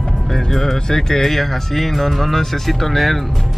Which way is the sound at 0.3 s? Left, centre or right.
Centre.